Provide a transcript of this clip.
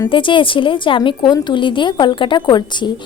জানতে চেয়েছিলে যে আমি কোন তুলি দিয়ে কলকাটা করছি।